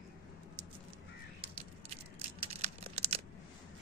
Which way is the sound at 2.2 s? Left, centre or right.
Right.